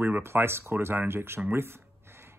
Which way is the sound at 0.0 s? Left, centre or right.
Right.